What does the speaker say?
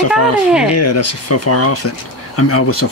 I got it. Yeah, that's so far off that I was so